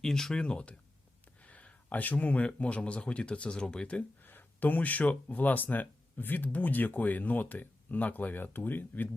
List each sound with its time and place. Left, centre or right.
0.0 s speech: centre
4.2 s speech: left